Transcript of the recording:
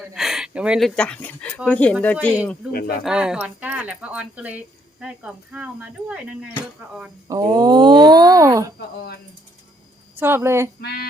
ยังไม่รู้จักเพิ่งเห็นตัวจริง ลุงช่วยป้าถอนกล้าแหละป้าออนก็เลยได้กล่องข้าวมาด้วยนั่นไงรถป้าออน โอ้ รถป้าออน ชอบเลย มา